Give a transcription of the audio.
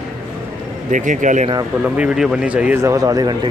देखें क्या लेना है आपको। लंबी वीडियो बननी चाहिए इस दफ़ा तो आधे घंटे।